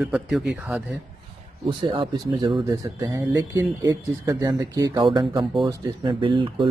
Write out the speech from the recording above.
पत्तियों की खाद है उसे आप इसमें ज़रूर दे सकते हैं। लेकिन एक चीज़ का ध्यान रखिए, cow dung compost इसमें बिल्कुल